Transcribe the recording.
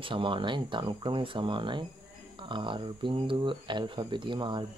සමානයි, නැත්නම් අනුක්‍රමණය සමානයි R බිංදුව ඇල්ෆා බෙදීම R.